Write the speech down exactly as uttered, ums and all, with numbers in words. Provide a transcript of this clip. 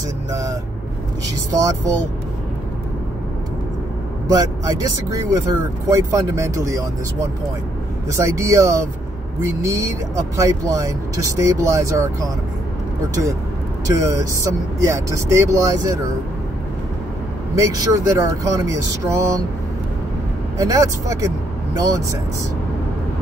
And uh, she's thoughtful. But I disagree with her quite fundamentally on this one point. This idea of we need a pipeline to stabilize our economy, or to, to some, yeah, to stabilize it or make sure that our economy is strong. And that's fucking nonsense.